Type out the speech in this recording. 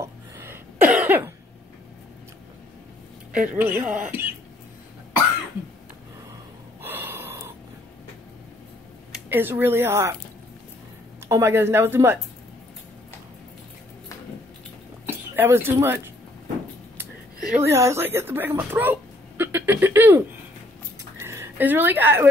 It's really hot. It's really hot. Oh my goodness, that was too much. That was too much. It's really hot. It's like at the back of my throat. It's really hot.